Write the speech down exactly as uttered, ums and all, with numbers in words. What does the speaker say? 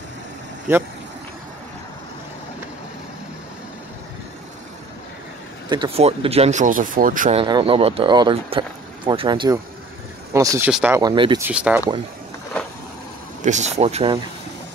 Yep. I think the four, the Gentrols are Fortran. I don't know about the, oh, they're Fortran too. Unless it's just that one. Maybe it's just that one. This is Fortran.